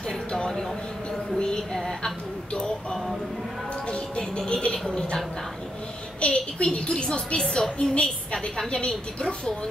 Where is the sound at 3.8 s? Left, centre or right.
Left.